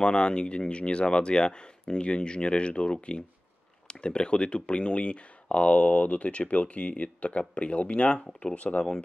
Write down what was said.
Nikde nič nezavadzia, nikde nič nereže do ruky. Ten prechod je tu plynulý, do tej čepielky je taká priehlbina, o ktorú sa dá veľmi